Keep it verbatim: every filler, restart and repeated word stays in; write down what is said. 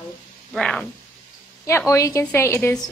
Brown. Yep, or you can say it is.